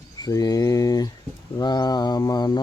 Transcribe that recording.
Shri Rama.